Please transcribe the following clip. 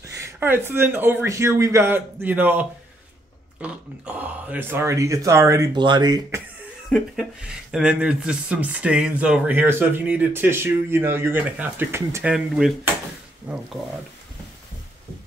All right, so then over here we've got, you know, oh, it's already bloody. And then there's just some stains over here. So if you need a tissue, you know, you're going to have to contend with, oh God.